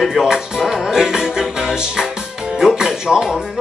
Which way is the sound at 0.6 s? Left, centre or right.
Centre.